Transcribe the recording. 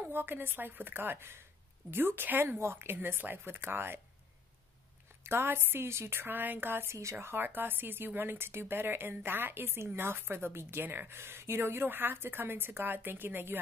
Walk in this life with God. You can walk in this life with God. God sees you trying. God sees your heart. God sees you wanting to do better. And that is enough for the beginner. You don't have to come into God thinking that you